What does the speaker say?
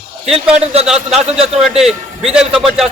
Steel plant నాశనం చేస్తున్నటువంటి BJP support చేస్తున్నారు.